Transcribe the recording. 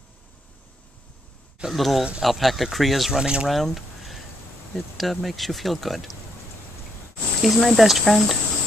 Little alpaca crias running around, it makes you feel good. He's my best friend.